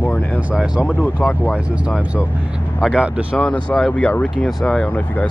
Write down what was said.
More on the inside. So I'm gonna do it clockwise this time. So I got Deshaun inside, we got Ricky inside. I don't know if you guys